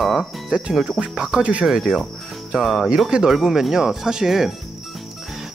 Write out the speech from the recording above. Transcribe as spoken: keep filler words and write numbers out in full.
세팅을 조금씩 바꿔주셔야 돼요. 자, 이렇게 넓으면요, 사실.